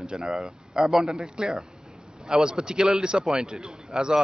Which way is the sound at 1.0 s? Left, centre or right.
Centre.